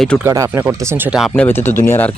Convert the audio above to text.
এই টোটকাটা আপনি করতেছেন সেটা আপনি ব্যতীত দুনিয়ার আর।